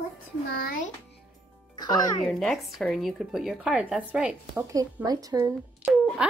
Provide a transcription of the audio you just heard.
Put my card. On your next turn, you could put your card. That's right. Okay, my turn. Ooh, I